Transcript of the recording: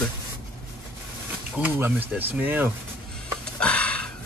Ooh, I miss that smell.